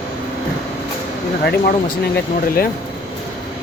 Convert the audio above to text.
ಇದು ರೆಡಿ ಮಾಡೋ ಮಷಿನ್ ಹೆಂಗೈತೆ ನೋಡ್ರಿ ಇಲ್ಲಿ.